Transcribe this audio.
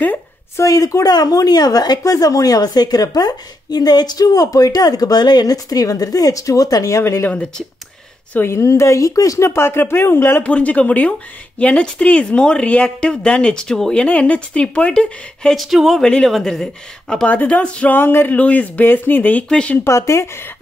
So இது கூட அமோனியாவை, aqueous அமோனியாவை சேர்க்குறப்ப இந்த H2O போயிட்டு அதுக்கு பதிலாக NH3 வந்துடுது, H2O தனியாக வெளியில் வந்துச்சு. ஸோ இந்த ஈக்குவேஷனை பார்க்குறப்ப உங்களால் புரிஞ்சுக்க முடியும் NH3 is more reactive than H2O. ஏன்னா NH3 போயிட்டு H2O வெளியில் வந்துடுது. அப்போ அதுதான் ஸ்ட்ராங்கர் லூயிஸ் பேஸ்னு இந்த ஈக்குவேஷன் பார்த்தே.